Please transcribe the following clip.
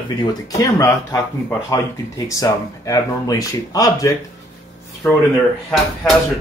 Video with the camera talking about how you can take some abnormally shaped object, throw it in there haphazardly.